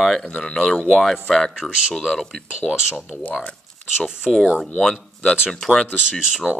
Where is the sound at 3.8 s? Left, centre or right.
Centre.